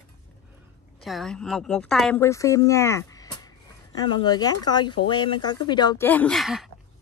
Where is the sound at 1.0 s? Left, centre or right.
Centre.